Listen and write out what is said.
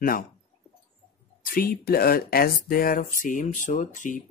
Now 3 as they are of same, so 3